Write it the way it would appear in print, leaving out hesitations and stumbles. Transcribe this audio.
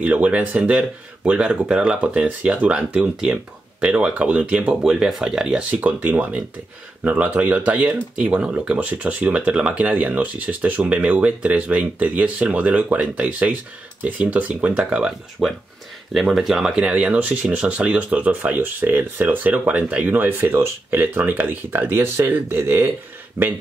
Y lo vuelve a encender, vuelve a recuperar la potencia durante un tiempo, pero al cabo de un tiempo vuelve a fallar y así continuamente. Nos lo ha traído al taller y bueno, lo que hemos hecho ha sido meter la máquina de diagnosis. Este es un BMW 320 diésel modelo E46 de 150 caballos. Bueno, le hemos metido la máquina de diagnosis y nos han salido estos dos fallos, el 0041F2, electrónica digital diésel, DDE,